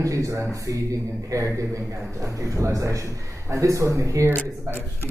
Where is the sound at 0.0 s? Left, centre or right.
Right.